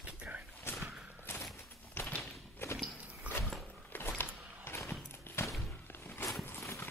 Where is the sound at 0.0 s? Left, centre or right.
Right.